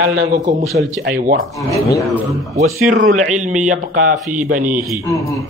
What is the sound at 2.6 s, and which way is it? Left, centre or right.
Speech, right.